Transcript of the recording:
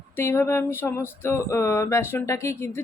তো এইভাবে আমি সমস্ত বেসনটাকেই কিন্তু